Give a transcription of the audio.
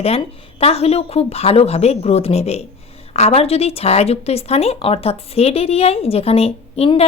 দেন তাহলেও খুব ভালোভাবে গ্রোথ নেবে। আবার যদি ছায়াযুক্ত স্থানে অর্থাৎ শেড এরিয়ায় যেখানে।